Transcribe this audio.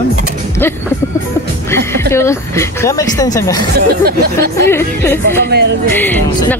Yung Kaya may extension na. Baka meron.